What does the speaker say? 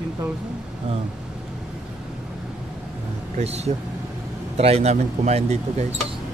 10,000. Ah. Presyo. Try namin kumain dito, guys.